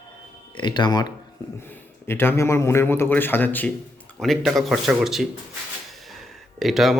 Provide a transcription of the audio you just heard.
এটা আমি আমার মনের মতো করে সাজাচ্ছি, অনেক টাকা খরচা করছি। এটা।